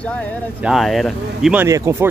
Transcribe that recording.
Já era, tio. Já era. E, mano, é confortável.